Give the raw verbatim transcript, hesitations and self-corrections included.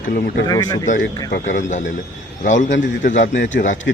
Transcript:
किलोमीटरवर सुद्धा एक प्रकरण झालेलं आहे. राहुल गांधी तिथे जात नाही याची राजकीय.